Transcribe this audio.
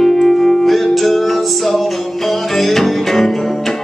Where does all the money go?